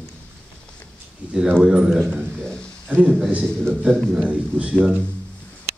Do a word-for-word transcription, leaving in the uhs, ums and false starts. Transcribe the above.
Y te la voy a volver a plantear. A mí me parece que los términos de discusión